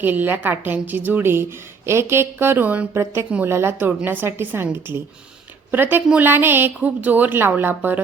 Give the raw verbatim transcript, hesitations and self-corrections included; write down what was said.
केलेल्या काठ्यांची जुडी एक एक करून प्रत्येक मुलाला तोडण्यासाठी सांगितली. प्रत्येक मुलाने खूप जोर लावला, परंतु.